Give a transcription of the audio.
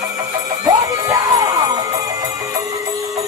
Govinda!